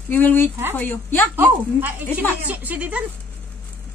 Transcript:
We will wait for you. Yeah. Oh, she didn't.